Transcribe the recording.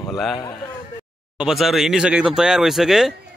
होला। बच्चाहरू हिँडिसके, एकदम तयार भइसके।